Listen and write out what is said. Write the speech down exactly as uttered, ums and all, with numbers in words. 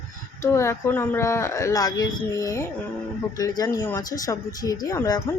তো এখন আমরা লাগেজ নিয়ে হোটেলে যা নিয়ম আছে সব গুছিয়ে দিয়ে আমরা এখন।